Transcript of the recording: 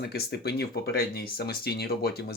Степені в попередній самостійній роботі ми